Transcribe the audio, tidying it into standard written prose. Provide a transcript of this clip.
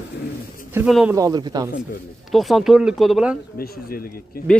Telefon nomerini oldirib ketamiz. 94lik kodi bilan 552.